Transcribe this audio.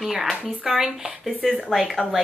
Or acne scarring. This is like a light